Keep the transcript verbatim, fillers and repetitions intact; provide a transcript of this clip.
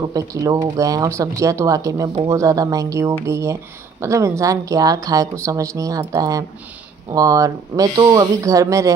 रुपए किलो हो गए हैं। और सब्जियां तो वाकई में बहुत ज़्यादा महंगी हो गई है, मतलब इंसान क्या खाए कुछ समझ नहीं आता है। और मैं तो अभी घर में रह।